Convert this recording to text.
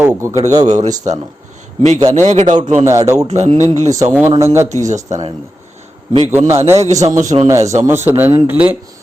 ఒక్కొక్కటిగా వివరిస్తాను. మీకు అనేక డౌట్లు ఉన్నాయి, ఆ డౌట్లు అన్నింటినీ సమూలంగా తీసేస్తానండి. మీకున్న అనేక సమస్యలు ఉన్నాయి, ఆ సమస్యలన్నింటినీ.